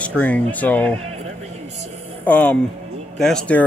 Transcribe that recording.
Screen. So that's their